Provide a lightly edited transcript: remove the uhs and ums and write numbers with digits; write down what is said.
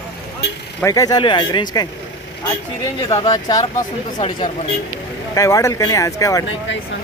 भाई, काय चालू आहे आज? रेंज काय? आजची रेंज आहे दादा 4 पासून तर 4.5 पर्यंत. काय वाढेल का नाही आज? काय वाढेल? नाही, काही.